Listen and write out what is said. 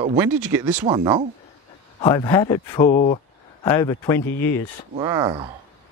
When did you get this one, Noel? I've had it for over 20 years. Wow.